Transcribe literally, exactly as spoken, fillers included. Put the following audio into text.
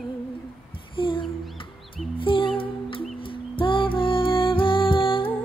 Viens, viens, ba, ba, ba, ba.